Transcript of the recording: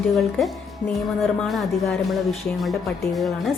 നിയമനിർമ്മാണ അധികാരമുള്ള വിഷയങ്ങളുടെ പട്ടികകളാണ്.